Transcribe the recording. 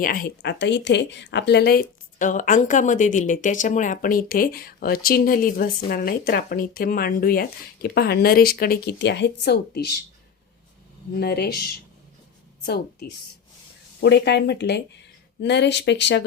आहेत. आता इथे आपल्याला अंकामध्ये दिले, त्याच्यामुळे आपण इथे चिन्ह लिहित बसणार नाही, तर आपण इथे मांडूयात की पहा, नरेशकडे किती आहेत? 34. नरेश 34. पुढे काय म्हटलंय? नरेशपेक्षा